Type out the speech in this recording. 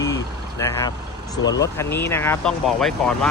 นะครับ ส่วนรถคันนี้นะครับต้องบอกไว้ก่อนว่า